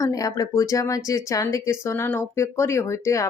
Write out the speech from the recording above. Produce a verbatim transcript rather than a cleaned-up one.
અને આપણે પૂજામાં જે ચાંદી કે સોનાનો ઉપયોગ કર્યો હોય તે.